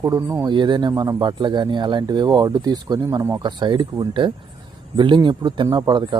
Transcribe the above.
కూడాను ఏదైనా మనం బట్టలు కానీ అలాంటివేవో అడ్డు తీసుకొని మనం ఒక సైడ్కి ఉంటే బిల్డింగ్ ఎప్పుడు తిన్నా పడదు.